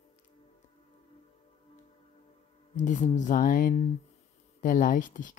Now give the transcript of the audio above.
In diesem Sein der Leichtigkeit.